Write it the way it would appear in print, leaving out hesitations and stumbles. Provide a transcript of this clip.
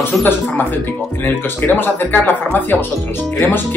Consulta a su farmacéutico, en el que os queremos acercar la farmacia a vosotros. Queremos que